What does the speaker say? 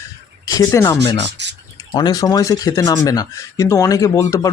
খেতে নামবে না, অনেক সময় সে খেতে নামবে না। কিন্তু অনেকে বলতে পারো।